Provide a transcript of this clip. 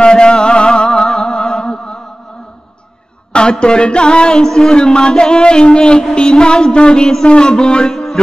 আতর গায়ে সুরমা দেয় একটি মাস ধরে সবর।